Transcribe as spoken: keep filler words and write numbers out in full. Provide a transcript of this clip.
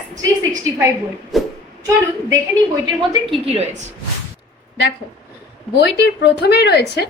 Three sixty five বই। চলুন দেখে নিই বইটির মধ্যে কি কি রয়েছে। দেখো, বইটির প্রথমেই রয়েছে।